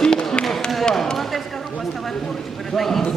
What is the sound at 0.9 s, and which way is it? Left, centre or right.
Basketball bounce, centre.